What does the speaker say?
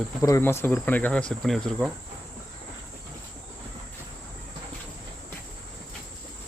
பிப்ரவரி மாதம் விற்பனைக்காக செட் பண்ணி வச்சுருக்கோம்.